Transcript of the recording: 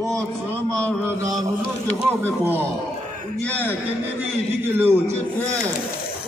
Puo Tsüma rüna nunu kevor mia puo, unie kenie di vikelieu cie phe.